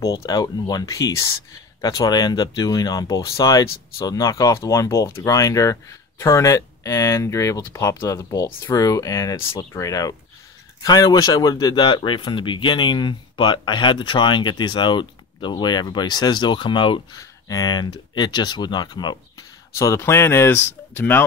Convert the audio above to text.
Bolt out in one piece. That's what I end up doing on both sides. So knock off the one bolt with the grinder, turn it, and you're able to pop the other bolt through, and it slipped right out. Kind of wish I would have did that right from the beginning, but I had to try and get these out the way everybody says they'll come out, and it just would not come out. So the plan is to mount